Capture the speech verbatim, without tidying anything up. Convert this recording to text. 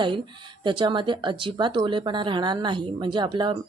जाईल, त्याच्यामध्ये अजिबात ओलेपणा राहणार नाही. म्हणजे आपला.